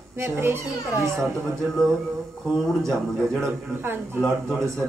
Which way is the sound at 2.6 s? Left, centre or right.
Centre.